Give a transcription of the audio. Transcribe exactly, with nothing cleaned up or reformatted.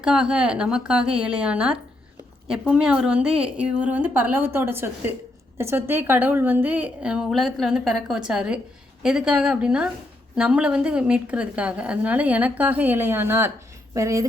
எனக்காக நமக்காக ஏழையானார். எப்பவுமே அவர் வந்து இவர் வந்து பரலோகத்தோட சொத்து. இந்த சொத்தை கடவுள் வந்து உலகத்தில் வந்து பிறக்க வச்சார். எதுக்காக அப்படின்னா நம்மளை வந்து மீட்கிறதுக்காக. அதனால எனக்காக ஏழையானார். வேறு எது.